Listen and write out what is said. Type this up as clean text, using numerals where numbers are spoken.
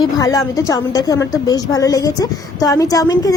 ভালো। আমি তো চাউমিনটা খেয়ে আমার তো বেশ ভালো লেগেছে। তো আমি চাউমিন খেতে।